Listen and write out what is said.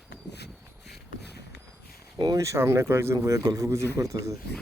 ওই সামনে কয়েকজন বইয়ে গল্প গুজব করতেছে।